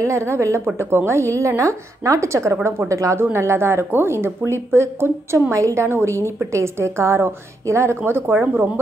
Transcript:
வெல்லம் இருந்தால் வெல்லம் போட்டுக்கோங்க, இல்லைன்னா நாட்டு சக்கரை கூட போட்டுக்கலாம், அதுவும் நல்லா தான் இருக்கும். இந்த புளிப்பு கொஞ்சம் மைல்டான ஒரு இனிப்பு டேஸ்ட்டு, காரம் இதெல்லாம் இருக்கும்போது குழம்பு ரொம்ப